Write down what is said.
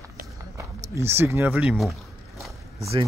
Insygnia Wlimu.